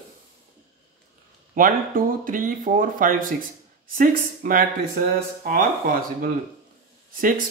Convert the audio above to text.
1, 2, 3, 4, 5, 6. 6 matrices are possible. 6.